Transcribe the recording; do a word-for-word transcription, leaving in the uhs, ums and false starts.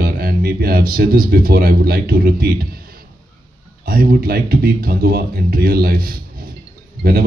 And maybe I have said this before, I would like to repeat. I would like to be Kanguva in real life. Whenever.